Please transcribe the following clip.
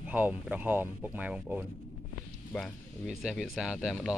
ផោមក្រហមពុកម៉ែបងប្អូនបាទវិសេសវិសាលតែម្ដង។